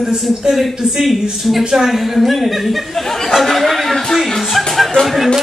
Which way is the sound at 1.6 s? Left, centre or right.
Right.